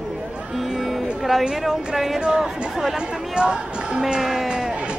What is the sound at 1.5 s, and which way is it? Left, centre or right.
Speech, centre.